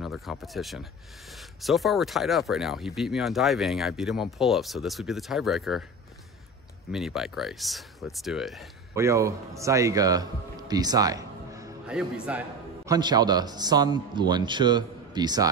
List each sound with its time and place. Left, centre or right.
0.0 s speech: centre
6.9 s speech: centre
8.9 s a man's voice: centre